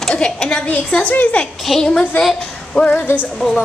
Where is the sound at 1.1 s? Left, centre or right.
Left.